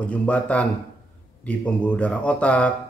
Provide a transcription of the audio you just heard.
Penyumbatan di pembuluh darah otak.